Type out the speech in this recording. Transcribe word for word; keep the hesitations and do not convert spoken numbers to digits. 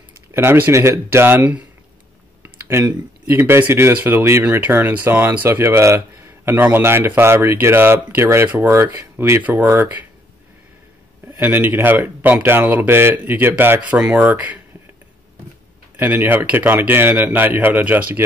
And I'm just gonna hit done. And you can basically do this for the leave and return and so on. So if you have a, a normal nine to five where you get up, get ready for work, leave for work, and then you can have it bump down a little bit, you get back from work, and then you have it kick on again, and then at night you have it adjust again.